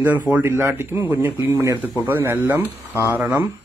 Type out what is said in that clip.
எந்த ஒரு ஃபால்ட் இல்லாட்டிக்கும் கொஞ்சம் க்ளீன் பண்ணி எடுத்துக்கொள்றது நல்ல. காரணம்.